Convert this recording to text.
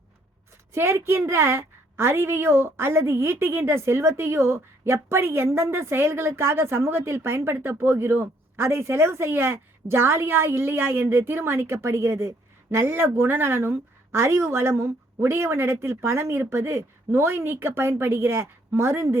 சேர்க்கின்ற அறிவையோ அல்லது ஈட்டுகின்ற செல்வத்தையோ எப்படி எந்தெந்த செயல்களுக்காக சமூகத்தில் பயன்படுத்தப் போகிறோம், அதை செலவு செய்ய ஜாலியா இல்லையா என்று தீர்மானிக்கப்படுகிறது. நல்ல குணநலனும் அறிவு வளமும் உடையவனிடத்தில் பணம் இருப்பது நோய் நீக்க பயன்படுகிற மருந்து.